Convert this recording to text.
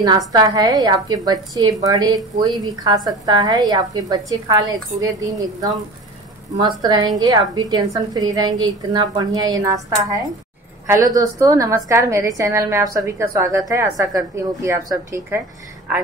नाश्ता है, ये आपके बच्चे बड़े कोई भी खा सकता है। ये आपके बच्चे खा लें पूरे दिन एकदम मस्त रहेंगे, आप भी टेंशन फ्री रहेंगे, इतना बढ़िया ये नाश्ता है। हेलो दोस्तों, नमस्कार। मेरे चैनल में आप सभी का स्वागत है। आशा करती हूँ कि आप सब ठीक है। आज